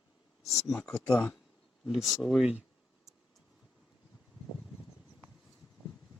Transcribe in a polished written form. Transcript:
Смакота лісовий.